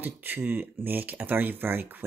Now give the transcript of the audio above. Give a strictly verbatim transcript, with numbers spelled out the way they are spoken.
To make a very, very quick.